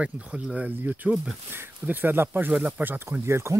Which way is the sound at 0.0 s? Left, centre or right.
Centre.